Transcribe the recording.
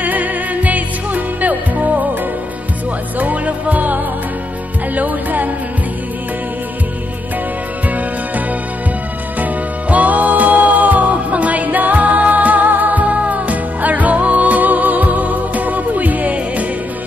Nei chun meu po zua zo lova alo hlan hi. Oh mangai na aro puye.